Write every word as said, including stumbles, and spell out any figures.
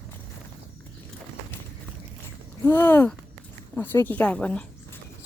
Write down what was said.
เออ มาช่วยกี่ไก่บ่นี่